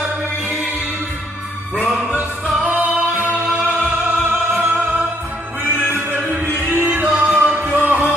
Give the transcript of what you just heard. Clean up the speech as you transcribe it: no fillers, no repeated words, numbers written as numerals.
From the start, with every beat of your heart.